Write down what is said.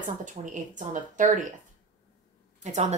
It's not the 28th. It's on the 30th. It's on the